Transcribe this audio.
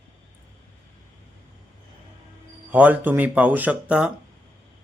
Hall तुम्ही पाहू शकता.